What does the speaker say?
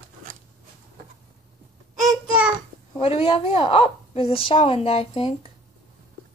What do we have here? Oh, there's a shell in there, I think.